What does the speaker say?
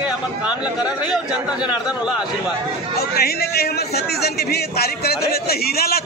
अपन काम ला करत रही और जनता जनार्दन ओला आशीर्वाद दी। और कहीं ना कहीं हमर सतीश जैन के भी तारीफ करे तो इतना हीरा ला।